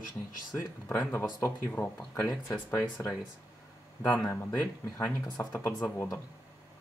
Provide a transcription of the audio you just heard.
Часы от бренда Восток Европа, коллекция Space Race. Данная модель — механика с автоподзаводом.